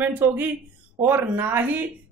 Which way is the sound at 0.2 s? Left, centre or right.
Right.